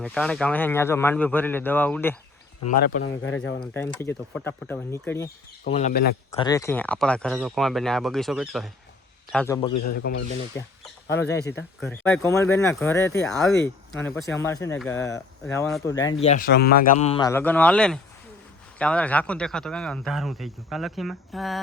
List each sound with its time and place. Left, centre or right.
0.0 s speech: centre
2.6 s speech: left
3.6 s speech: centre
5.6 s speech: centre
6.4 s speech: centre
10.0 s speech: left
10.5 s speech: centre
16.2 s speech: left; by 21.6 s centre